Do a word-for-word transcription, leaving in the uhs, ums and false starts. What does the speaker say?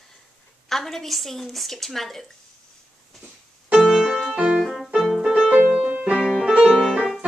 I'm gonna be singing Skip to My Lou.